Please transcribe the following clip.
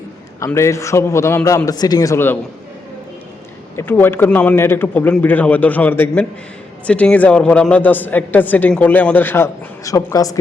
আমরা এর সর্বপ্রথম আমরা সেটিংয়ে চলে যাব। একটু ওয়েট করুন, আমার নেট একটু প্রবলেম, ভিডিওটা হবে দর্শক দেখবেন। সেটিংয়ে যাওয়ার পর আমরা জাস্ট একটা সেটিং করলে আমাদের সব কাজ।